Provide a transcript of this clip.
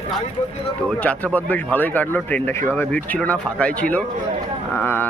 তো যাত্রাপথ বেশ ভালোই কাটলো, ট্রেনটা সেভাবে ভিড় ছিল না, ফাঁকাই ছিল।